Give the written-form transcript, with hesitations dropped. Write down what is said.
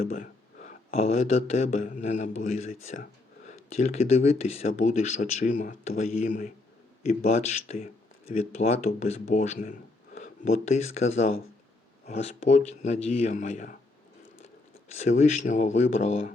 Тебе, але до тебе не наблизиться. Тільки дивитися будеш очима твоїми і бачити відплату безбожним. Бо ти сказав: Господь надія моя, Всевишнього вибрала.